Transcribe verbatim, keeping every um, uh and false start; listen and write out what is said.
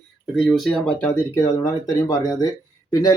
നിങ്ങൾക്ക് യൂസ് ചെയ്യാൻ പറ്റാതിരിക്കരുത്. അതുകൊണ്ടാണ് ഇത്രയും പറയുന്നത്. പിന്നെ.